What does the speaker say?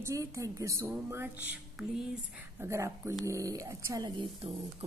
Ji, thank you so much. Please अगर आपको ये अच्छा लगे तो।